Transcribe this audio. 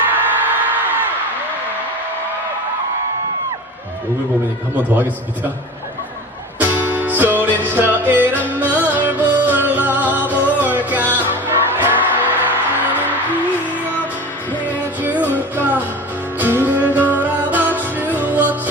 오글거리니까 한 번 더 하겠습니다. 소리쳐 이름을 불러볼까? 당신은 기억해줄까? 뒤를 돌아봐 주었.